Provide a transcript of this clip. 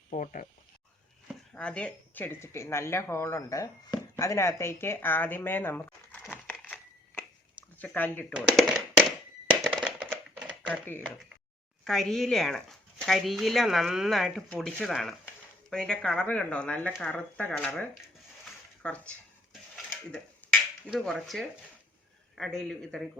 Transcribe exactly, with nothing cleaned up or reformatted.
Pot ആദ്യം ചെടിച്ചട്ടി നല്ല ഹോളുണ്ട്. അതിനകത്തേക്ക് ആദ്യമേ നമുക്ക് കുറച്ച് കല്ലിട്ട് കൊടുക്കും. കട്ട് ചെയ്തു. കരിയിലയാണ്, കരിയില നന്നായിട്ട് പൊടിച്ചതാണ്. അപ്പോൾ ഇതിന്റെ കളറ് കണ്ടോ, നല്ല കറുത്ത കളറ്. കുറച്ച് ഇത് ഇത് കുറച്ച് അടിയിൽ വിതറി.